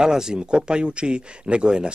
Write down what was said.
Nalazim kopajući, nego je na.